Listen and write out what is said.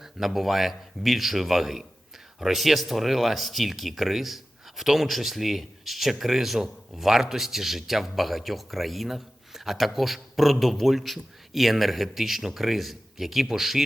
Набуває більшої ваги. Росія створила стільки криз, в тому числі ще кризу вартості життя в багатьох країнах, а також продовольчу і енергетичну кризи, які поширюються.